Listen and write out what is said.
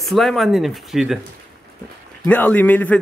Slime annenin fikriydi. Ne alayım Elif'e?